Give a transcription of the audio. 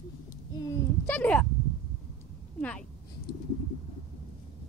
Sådan her. Nej.